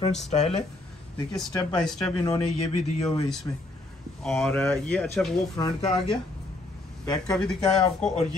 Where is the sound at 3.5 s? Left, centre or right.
Centre.